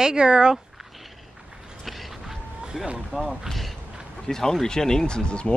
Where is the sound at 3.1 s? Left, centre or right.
Centre.